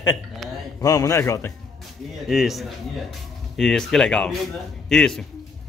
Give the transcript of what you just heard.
Vamos, né, Jota? Isso. Isso, que legal. Isso.